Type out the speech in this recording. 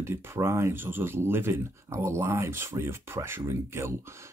Deprives us of living our lives free of pressure and guilt.